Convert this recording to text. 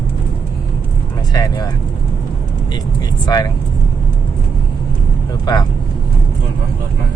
ไม่ใช่นี่ว่ะ อีกซอยหนึ่ง หรือเปล่า นู่นมั้งรถมา